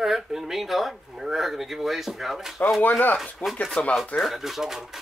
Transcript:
All right. In the meantime, we're going to give away some comics. Oh, why not? We'll get some out there. Gotta do something.